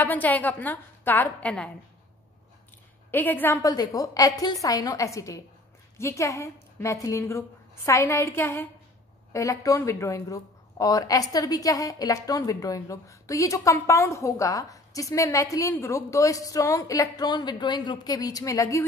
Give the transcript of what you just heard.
बन जाएगा अपना कार्ब एनायन। एक एग्जांपल देखो, ethyl cyano acetate, ये क्या है? Methylene group. Cyanide क्या है? Electron withdrawing group. और एस्टर भी क्या है? Electron withdrawing group. तो ये जो कंपाउंड होगा जिसमें मेथिलीन ग्रुप दो strong electron withdrawing group के बीच में लगी हुई।